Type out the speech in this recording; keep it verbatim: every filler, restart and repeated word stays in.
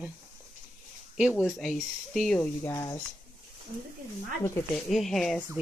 It was a steal, you guys. Look at that. It has the